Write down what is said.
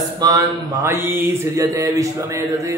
तस्मान् मायी सृजते विश्वमेतत्।